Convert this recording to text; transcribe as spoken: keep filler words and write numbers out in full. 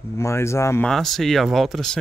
Mas a Massey e a Valtra.